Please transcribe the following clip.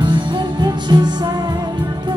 Perché ci sei tu.